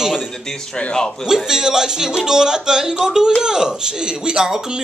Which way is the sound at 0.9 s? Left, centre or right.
Centre.